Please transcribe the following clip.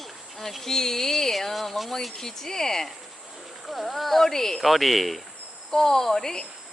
귀. 멍멍이 귀지? 꼬리. 꺼리. 꼬리.